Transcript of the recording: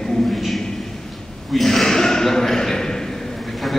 Pubblici. Quindi verrebbe.